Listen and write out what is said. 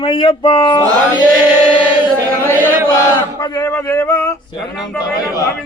అయ్యప్ప దేవ దేవ శరణం.